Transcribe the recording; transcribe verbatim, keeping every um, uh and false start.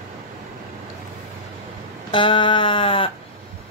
Uh,